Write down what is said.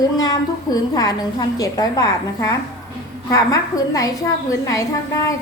ผืนงามทุกผืนค่ะ 1,700 บาทนะคะ ค่ะมักผืนไหนชอบผืนไหนทักได้